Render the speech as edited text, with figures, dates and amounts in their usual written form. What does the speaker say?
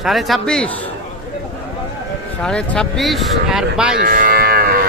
26.5, 26.5 আর 22।